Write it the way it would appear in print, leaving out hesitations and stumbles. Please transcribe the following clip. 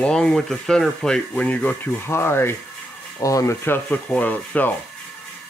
Along with the center plate when you go too high on the Tesla coil itself.